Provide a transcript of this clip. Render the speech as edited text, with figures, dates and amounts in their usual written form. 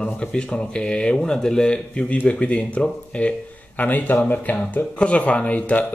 Non capiscono che è una delle più vive qui dentro, è Anahita la mercante. Cosa fa Anahita?